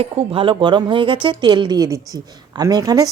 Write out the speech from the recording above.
খুব ভালো গরম হয়ে গেছে, তেল দিয়ে দিচ্ছি। আমি এখানে।